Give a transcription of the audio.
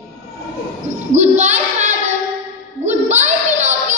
Goodbye, Father. Goodbye, Pinocchio.